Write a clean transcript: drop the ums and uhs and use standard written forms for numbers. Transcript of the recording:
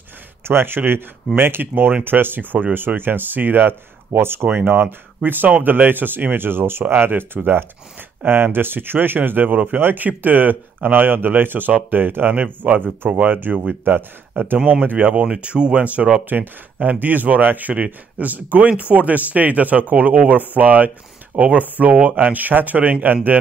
to actually make it more interesting for you, so you can see that what's going on with some of the latest images also added to that. And the situation is developing. I keep an eye on the latest update, and if I will provide you with that. At the moment, we have only two vents erupting, and these were actually going for the state that I call overflow and shattering, and then